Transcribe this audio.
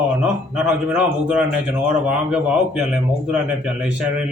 နော်။ နားထောင်ကြည့်မယ်နော်။ မဟုတ်သရနဲ့ ကျွန်တော်ကတော့ ဘာမှမပြောပါဘူး။ ပြန်လည် မဟုတ်သရနဲ့ ပြန်လည် share